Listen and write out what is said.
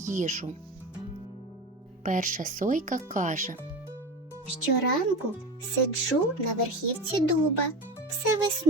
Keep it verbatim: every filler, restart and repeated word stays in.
Їжу. Перша сойка каже: Щоранку сиджу на верхівці дуба, все весну.